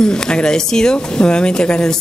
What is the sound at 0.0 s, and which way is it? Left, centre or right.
A woman's voice, centre.